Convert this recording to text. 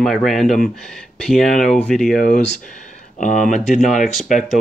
My random piano videos. I did not expect